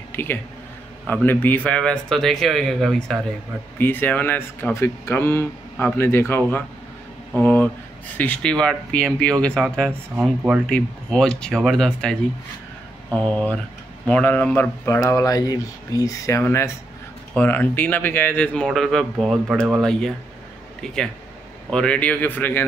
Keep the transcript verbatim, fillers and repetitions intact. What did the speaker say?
ठीक है। आपने B five S तो देखे होंगे कभी सारे, but B seven S काफ़ी कम आपने देखा होगा। और sixty watt P M P O के साथ है। साउंड क्वालिटी बहुत ज़बरदस्त है जी। और मॉडल नंबर बड़ा वाला है G B seven S. और अंटीना भी गए थे इस मॉडल पे बहुत बड़े वाला ही है, ठीक है। और रेडियो की फ्रिक्वेंसी।